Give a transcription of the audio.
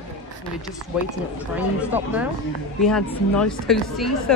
We're just waiting at the train stop now. We had some nice toasties, so